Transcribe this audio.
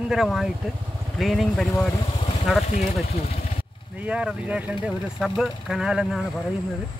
അടിയന്തരമായിട്ട് ക്ലീനിങ് പരിപാടി നടത്തിയേ പറ്റുള്ളൂ. നെയ്യാർ ഇറിഗേഷന്റെ ഒരു സബ് കനാലെന്നാണ് പറയുന്നത്.